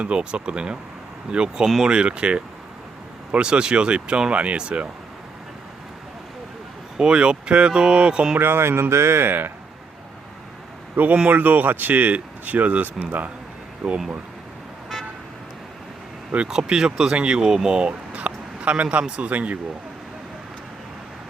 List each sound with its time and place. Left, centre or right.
0.0 s speech: right
6.9 s speech: right
8.4 s speech: right
10.9 s speech: right
16.5 s a man's voice: centre; by 19.5 s right